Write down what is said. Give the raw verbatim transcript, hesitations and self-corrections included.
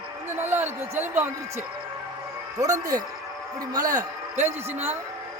கொஞ்சம் நல்லா இருக்குது, செழிப்பாக வந்துருச்சு. தொடர்ந்து இப்படி மழை பேஞ்சிச்சுன்னா.